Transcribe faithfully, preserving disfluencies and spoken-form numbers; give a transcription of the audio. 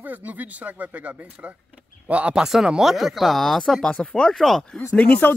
No vídeo será que vai pegar bem, será? Ó, passando a moto? É, passa, passa forte, ó. Ninguém saiu.